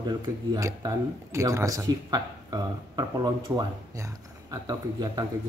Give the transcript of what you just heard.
Kegiatan yang bersifat perpeloncoan, ya, atau kegiatan-kegiatan.